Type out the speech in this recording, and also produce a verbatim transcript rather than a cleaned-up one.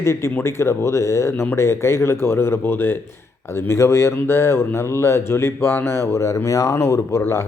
தீட்டி முடிக்கிற போது, நம்முடைய கைகளுக்கு வருகிற போது, அது மிக உயர்ந்த ஒரு நல்ல ஜொலிப்பான ஒரு அருமையான ஒரு பொருளாக.